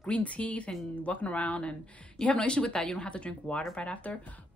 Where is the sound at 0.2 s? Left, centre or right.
Left.